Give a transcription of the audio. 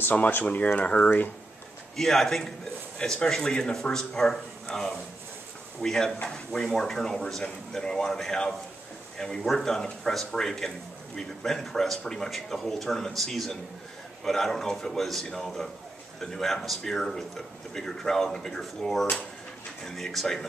So much when you're in a hurry. Yeah, I think especially in the first part, we had way more turnovers than I wanted to have. And we worked on the press break, and we've been pressed pretty much the whole tournament season. But I don't know if it was, you know, the new atmosphere with the bigger crowd and the bigger floor and the excitement.